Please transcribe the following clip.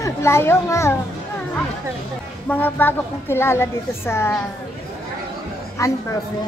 Layo nga. Mga bago kong kilala dito sa Antwerpen.